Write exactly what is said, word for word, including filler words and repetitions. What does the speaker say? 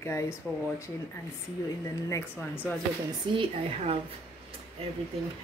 Guys, for watching, and see you in the next one. So as you can see, I have everything.